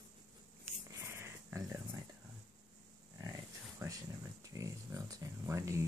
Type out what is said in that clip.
I love my dog. Alright, so question number 3 is Milton, what do you